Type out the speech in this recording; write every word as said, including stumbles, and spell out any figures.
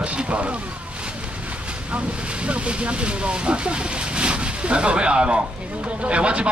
四百。来，阁有欲爱无？欸，我这。